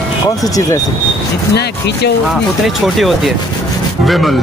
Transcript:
कौन सी चीज़ ऐसी? जितना खींचो हाँ, उतनी छोटी होती है। विमल।